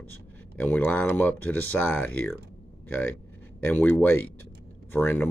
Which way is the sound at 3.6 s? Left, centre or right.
Centre.